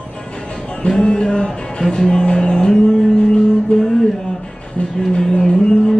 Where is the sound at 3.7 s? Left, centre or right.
Centre.